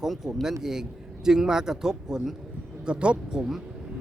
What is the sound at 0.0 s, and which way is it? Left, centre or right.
Speech, centre.